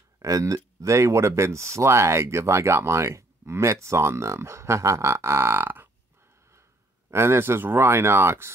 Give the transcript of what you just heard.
And they would have been slagged if I got my mitts on them. And this is Rhinox.